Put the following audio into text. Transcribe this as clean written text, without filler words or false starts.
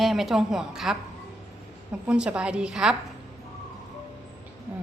ไม่ต้องห่วงครับ น้องปุ้นสบายดีครับ